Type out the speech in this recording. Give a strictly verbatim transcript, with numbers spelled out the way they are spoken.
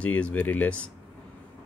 Is very less.